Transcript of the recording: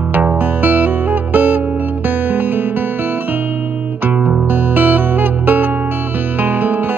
(no speech)